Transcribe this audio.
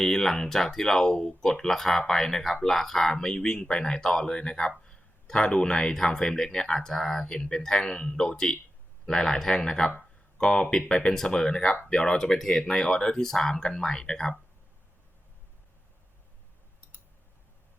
หลังจากที่เรากดราคาไปนะครับ ราคาไม่วิ่งไปไหนต่อเลยนะครับ ถ้าดูใน time frame เล็กเนี่ยอาจจะเห็นเป็นแท่งโดจิหลาย ๆ แท่งนะครับ ก็ปิดไปเป็นเสมอนะครับ เดี๋ยวเราจะไปเทรดในออเดอร์ที่ 3 กันใหม่นะครับ